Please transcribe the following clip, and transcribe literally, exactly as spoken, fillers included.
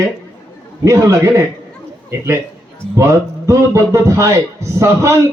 નહીં લાગે ને? એટલે બધું બધું થાય, સહન.